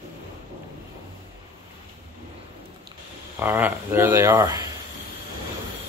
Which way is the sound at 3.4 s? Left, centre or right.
Centre.